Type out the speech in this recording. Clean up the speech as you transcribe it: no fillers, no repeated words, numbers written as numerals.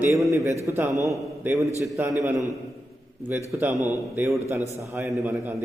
దేవుణ్ణి వెతుకుతామో, దేవుని చిత్తాన్ని మనం వెతుకుతామో, దేవుడు తన సహాయాన్ని మనకు.